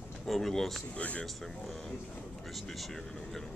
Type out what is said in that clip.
Well, we lost against them this year. You know, we had a